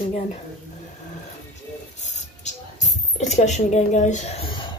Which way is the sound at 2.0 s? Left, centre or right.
Left.